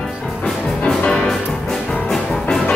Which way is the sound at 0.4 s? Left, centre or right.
Centre.